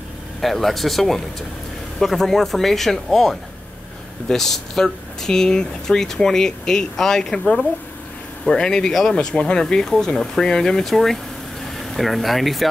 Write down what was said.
At Lexus of Wilmington. Looking for more information on this 13 328i convertible or any of the other most 100 vehicles in our pre-owned inventory in our 90,000